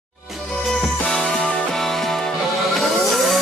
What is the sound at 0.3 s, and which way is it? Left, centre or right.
Music, centre.